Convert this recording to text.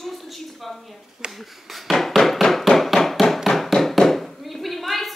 Почему стучите по мне? Вы не понимаете?